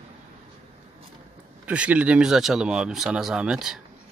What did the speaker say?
Tuş kilidimizi açalım abim, sana zahmet.